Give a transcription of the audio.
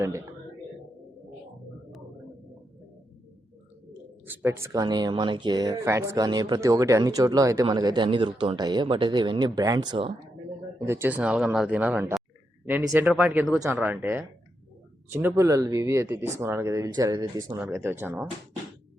అండి. స్పెట్స్ కానీ మనకి ఫ్యాట్స్ కానీ ప్రతి ఒక్కటి అన్ని చోట్ల అయితే మనకైతే అన్ని దొరుకుతూ ఉంటాయి. బట్ అయితే ఇవన్నీ బ్రాండ్స్. ఇది వచ్చేసి 4.5 దినారంట. నేను ఈ సెంటర్ పాయింట్కి ఎందుకు వచ్చాను రా అంటే చిన్నపిల్లలు ఇవి అయితే తీసుకున్నాను కదా, వీల్ చైర్ అయితే తీసుకున్నాను అయితే వచ్చాను.